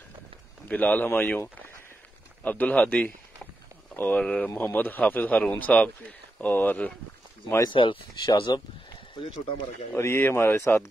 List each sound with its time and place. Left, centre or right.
0.7 s speech: centre
2.4 s speech: centre
4.2 s speech: centre
4.6 s speech: left
7.7 s speech: left
8.1 s speech: left
9.9 s speech: left